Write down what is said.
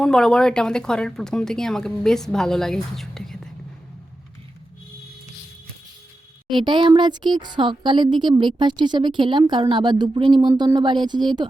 বড় বড়, এটা আমাদের ঘরের প্রথম থেকেই আমাকে বেশ ভালো লাগে খিচুড়িটা খেতে। এটাই আমরা আজকে সকালের দিকে ব্রেকফাস্ট হিসেবে খেলাম, কারণ আবার দুপুরে নিমন্ত্রণ বাড়ি আছে যেহেতু।